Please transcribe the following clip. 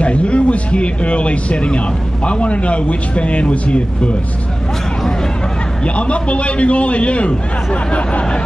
Okay, who was here early setting up? I want to know which fan was here first. Yeah, I'm not believing all of you.